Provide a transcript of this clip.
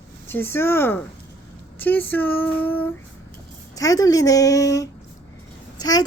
지수, 지수. 잘 돌리네. 잘.